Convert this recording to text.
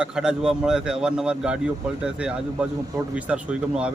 ખાડા જોવા મળે છે, અવારનવાર ગાડીઓ પલટે છે. આજુબાજુમાં પ્લોટ વિસ્તાર સુઈગામનો આવે.